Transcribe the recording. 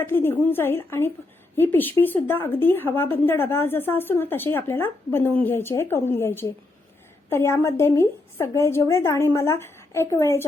निघून जाईल आणि ही पिशवीसुद्धा अगदी हवाबंद डबा जसा असतो ना तशी आपल्याला बनवून घ्यायची आहे, करून घ्यायची आहे. तर यामध्ये मी सगळे जेवढे दाणे मला एक वेळेच्या.